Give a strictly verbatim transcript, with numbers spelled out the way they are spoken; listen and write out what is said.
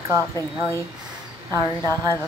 Coughing really hard. I'll have a